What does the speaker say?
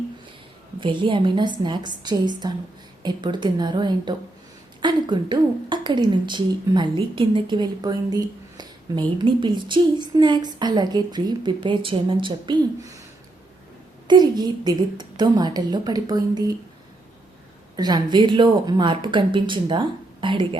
వెళ్ళి ఏమైనా స్నాక్స్ చేయిస్తాను, ఎప్పుడు తిన్నారో ఏంటో అనుకుంటూ అక్కడి నుంచి మళ్ళీ కిందకి వెళ్ళిపోయింది. మెయిడ్ని పిలిచి స్నాక్స్ అలాగే టీ ప్రిపేర్ చేయమని చెప్పి తిరిగి దివిత్తో మాటల్లో పడిపోయింది. రణ్వీర్లో మార్పు కనిపించిందా? అడిగా.